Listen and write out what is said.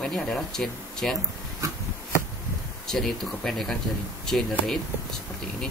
Ini adalah gen. Gen itu kependekan dari generate seperti ini.